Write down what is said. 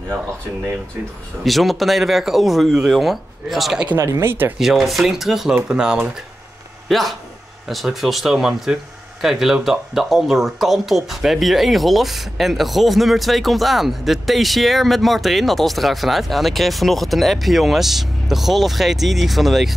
Ja, 18, 29 of zo. Die zonnepanelen werken overuren, jongen. Ga eens kijken naar die meter. Die zal wel flink teruglopen namelijk. Ja, daar zat ik veel stroom aan natuurlijk. Kijk, die loopt de andere kant op. We hebben hier één Golf en Golf nummer 2 komt aan. De TCR met Mart erin, althans daar ga ik vanuit. Ja, en ik kreeg vanochtend een appje, jongens. De Golf GTI die ik van de week